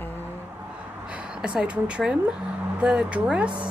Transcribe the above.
Aside from trim, the dress.